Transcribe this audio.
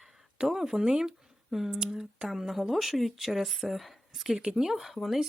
То вони там наголошують, через скільки днів вони.